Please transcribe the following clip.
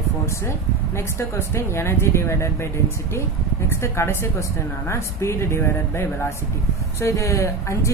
Force. Next question energy divided by density. Next கடைசி கொஸ்டினான speed divided by velocity. So இது அஞ்சு.